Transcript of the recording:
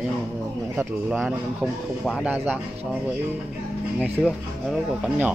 Nhưng mà nói thật là loa nó cũng không quá đa dạng so với ngày xưa, nó lúc còn nhỏ.